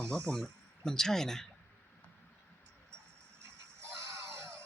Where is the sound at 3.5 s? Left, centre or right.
Right.